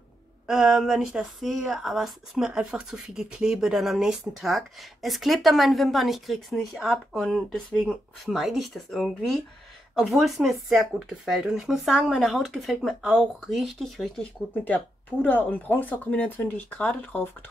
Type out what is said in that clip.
Wenn ich das sehe, aber es ist mir einfach zu viel Geklebe dann am nächsten Tag. Es klebt an meinen Wimpern, ich krieg's nicht ab und deswegen vermeide ich das irgendwie, obwohl es mir sehr gut gefällt. Und ich muss sagen, meine Haut gefällt mir auch richtig, richtig gut mit der Puder- und Bronzer-Kombination, die ich gerade drauf getragen